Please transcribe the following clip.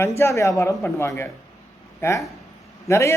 கஞ்சா வியாபாரம் பண்ணுவாங்க. நிறைய.